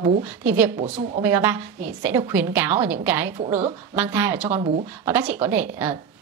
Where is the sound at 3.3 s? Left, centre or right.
Centre.